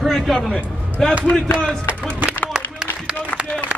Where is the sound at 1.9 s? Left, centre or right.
Right.